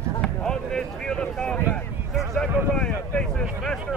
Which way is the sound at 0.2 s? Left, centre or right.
Centre.